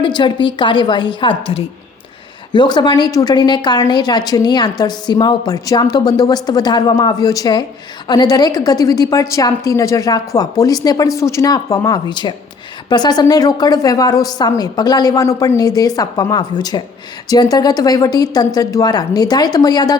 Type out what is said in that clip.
ઝડપી કાર્યવાહી હાથ ધરી. લોકસભાની ચૂંટણીને કારણે રાજ્યની આંતર સીમાઓ પર ચાંપતો બંદોબસ્ત વધારવામાં આવ્યો છે અને દરેક ગતિવિધિ પર ચાંપતી નજર રાખવા પોલીસને પણ સૂચના આપવામાં આવી છે. પ્રશાસનને રોકડ વ્યવહારો સામે પગલાં લેવાનો પણ નિર્દેશ આપવામાં આવ્યો છે, જે અંતર્ગત વહીવટી તંત્ર દ્વારા નિર્ધારિત મર્યાદા.